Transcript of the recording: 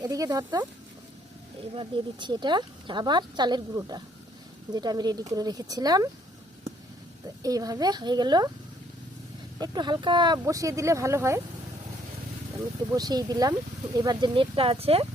এদিকে ধর তো। এবার দিয়ে দিচ্ছি এটা আবার চালের গুঁড়োটা, যেটা আমি রেডি করে রেখেছিলাম। তো এইভাবে হয়ে গেল। একটু হালকা বসিয়ে দিলে ভালো হয়, আমি একটু বসিয়ে দিলাম। এবার যে নেটটা আছে।